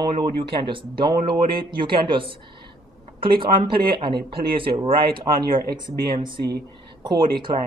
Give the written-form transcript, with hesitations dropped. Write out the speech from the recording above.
Download, you can just download it. You can just click on play and it plays it right on your XBMC Kodi client.